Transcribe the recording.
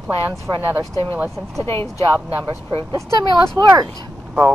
Plans for another stimulus since today's job numbers prove the stimulus worked. Oh.